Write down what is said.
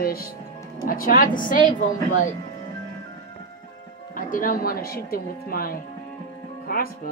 I tried to save them, but I didn't want to shoot them with my crossbow.